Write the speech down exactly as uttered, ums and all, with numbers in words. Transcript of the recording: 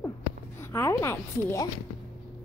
I have an idea.